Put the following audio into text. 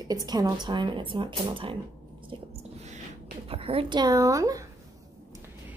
It's kennel time, and it's not kennel time. Stay close. Put her down.